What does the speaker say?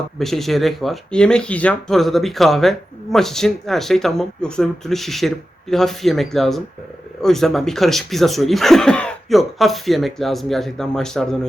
5'e çeyrek var. Bir yemek yiyeceğim. Sonrasında da bir kahve. Maç için her şey tamam. Yoksa öbür türlü şişerim. Bir de hafif yemek lazım. O yüzden ben bir karışık pizza söyleyeyim. Yok, hafif yemek lazım gerçekten maçlardan önce.